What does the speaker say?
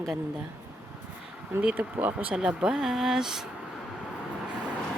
Ganda. Nandito po ako sa labas.